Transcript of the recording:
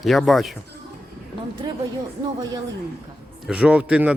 Я бачу. Нам треба нова ялинка. Жовтий на.